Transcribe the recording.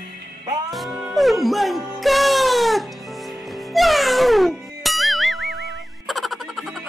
Oh my God! Wow!